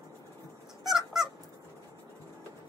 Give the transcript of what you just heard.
(no speech)